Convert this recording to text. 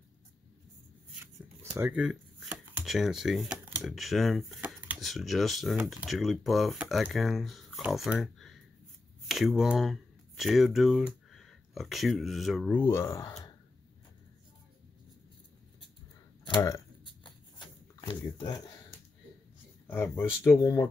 Psychic, Chansey, the Gym, the Suggestion, the Jigglypuff, Ekans, Koffing, Cubone, Geodude, a cute Zorua. Alright, let me get that. Alright, but still one more.